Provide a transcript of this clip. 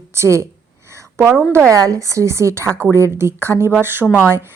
চেয়ে। পরম দয়াল শ্রী শ্রী ঠাকুরের দীক্ষা নেবার সময়।